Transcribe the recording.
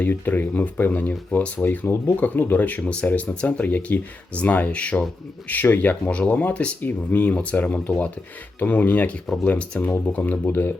Дають 3. Ми впевнені в своїх ноутбуках. Ну, до речі, ми сервісний центр, який знає, що і як може ламатись, і вміємо це ремонтувати. Тому ніяких проблем з цим ноутбуком не буде.